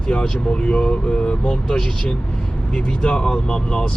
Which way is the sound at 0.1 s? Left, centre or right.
Centre.